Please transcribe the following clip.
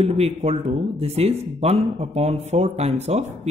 Will be equal to, this is 1 upon 4 times of.